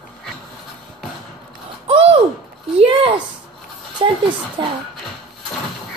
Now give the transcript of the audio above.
Oh! Yes! Tempest Tap.